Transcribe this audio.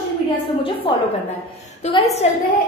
Media पे मुझे follow करना है। तो गाइस चलते हैं।